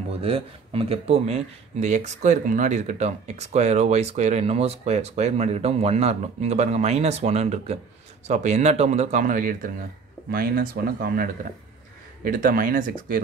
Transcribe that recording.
போது நமக்கு எப்போவுமே இந்த எக்ஸ் ஸ்கொயருக்கு முன்னாடி இருக்க டேர்ம், எக்ஸ் ஸ்கொயரோ ஒய் ஸ்கொயரோ என்னமோ ஸ்கொயர் முன்னாடி இருக்க டேர்ம் ஒன்னாக இருக்கணும். இங்கே பாருங்கள், மைனஸ் ஒன்னு இருக்குது. ஸோ அப்போ என்ன டேர்ம் வந்தாலும் காமனாக வெளியே எடுத்துருங்க. மைனஸ் ஒன்னை காமனாக எடுக்கிறேன். எடுத்தால் minus X square.